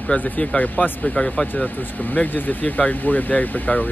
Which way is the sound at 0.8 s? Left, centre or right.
Left.